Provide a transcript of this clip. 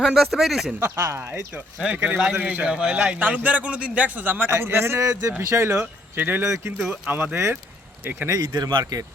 এখন ব্যস্ত বাইরেছেন। এই তো এখানে মজার বিষয়। তালুকদারে কোনোদিন দেখছো জামা কাপড় বেচে? এখানে যে বিষয় হলো সেটা হলো কিন্তু আমাদের এখানে ঈদের মার্কেট।